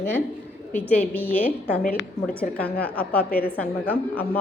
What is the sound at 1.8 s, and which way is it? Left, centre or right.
Speech, left.